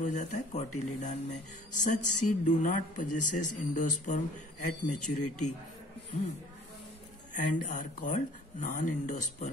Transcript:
हो जाता है? कॉटिलिडन में। Such seed do not possesses endosperm at maturity and are called non endosperm.